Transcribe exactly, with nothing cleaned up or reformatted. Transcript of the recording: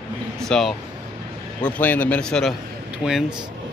So we're playing the Minnesota Twins.